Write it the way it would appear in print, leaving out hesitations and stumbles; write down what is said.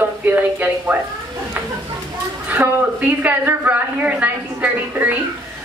Don't feel like getting wet. So these guys were brought here in 1933.